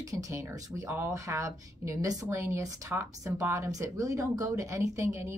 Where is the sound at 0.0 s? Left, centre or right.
Right.